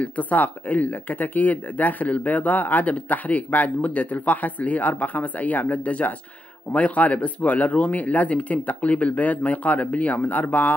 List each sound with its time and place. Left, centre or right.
0.0 s speech: left